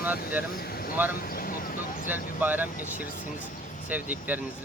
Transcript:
Dilerim. Umarım mutlu, güzel bir bayram geçirirsiniz sevdiklerinizle.